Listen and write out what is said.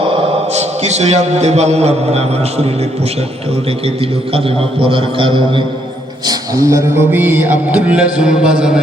কিছুই আনতে পারলাম না, আমার শরীরে পোশাকটাও রেখে দিল কালেমা পড়ার কারণে। আল্লাহর নবী আব্দুল্লাহ জুলবাজানা।